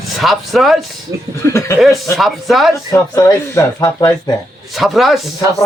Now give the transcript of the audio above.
Subscribe এ subscribe. Subscribe না, surprise না। Subscribe.